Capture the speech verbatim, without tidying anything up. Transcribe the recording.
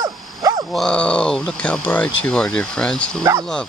Whoa, look how bright you are, dear friends. Love.